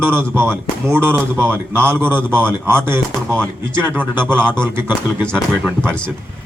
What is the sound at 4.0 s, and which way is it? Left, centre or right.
Speech, centre.